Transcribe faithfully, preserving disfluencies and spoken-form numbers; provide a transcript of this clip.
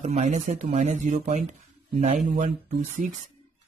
पर माइनस है तो minus zero point nine one two six।